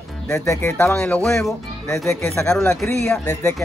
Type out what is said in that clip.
Desde que estaban en los huevos, desde que sacaron la cría, desde que